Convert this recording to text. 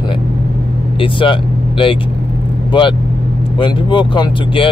It's like, but when people come together.